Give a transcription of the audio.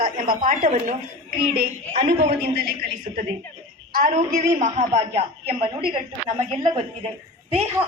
ಎಂಬ ಪಾಠವನ್ನು ಕ್ರೀಡೆ ಅನುಭವದಿಂದಲೇ ಕಲಿಸುತ್ತದೆ. ಆರೋಗ್ಯವೇ ಮಹಾಭಾಗ್ಯ ಎಂಬ ನುಡಿಗಟ್ಟು ನಮಗೆಲ್ಲ ಗೊತ್ತಿದೆ. ದೇಹ.